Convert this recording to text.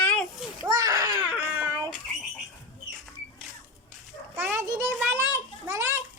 Wow! Tara, didi, balik! Balik!